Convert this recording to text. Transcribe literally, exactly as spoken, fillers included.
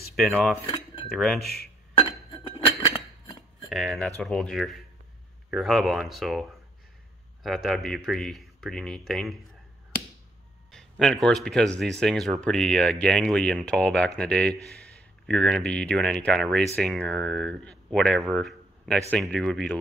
Spin off the wrench, and that's what holds your your hub on. So I thought that would be a pretty pretty neat thing. And then of course, because these things were pretty uh, gangly and tall back in the day, if you're gonna be doing any kind of racing or whatever, next thing to do would be to